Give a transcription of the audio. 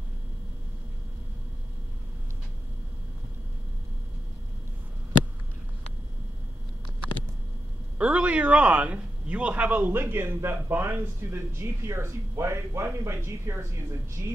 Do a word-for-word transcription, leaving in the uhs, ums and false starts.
Earlier on, you will have a ligand that binds to the G P R C. What I, what I mean by G P R C is a G